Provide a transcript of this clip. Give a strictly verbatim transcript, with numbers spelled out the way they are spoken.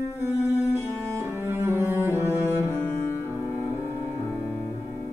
(no speech)